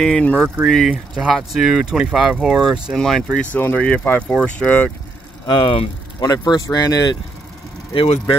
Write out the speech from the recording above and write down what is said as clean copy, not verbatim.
Mercury Tohatsu 25 horse inline 3-cylinder EFI 4-stroke. When I first ran it, it was